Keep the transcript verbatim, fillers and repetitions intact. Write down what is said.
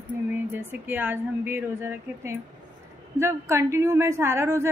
में जैसे कि आज हम भी रोज़ा रखे थे, मतलब कंटिन्यू मैं सारा रोज़ा।